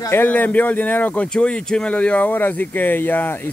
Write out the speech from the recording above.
Él le envió el dinero con Chuy y Chuy me lo dio ahora, así que ya.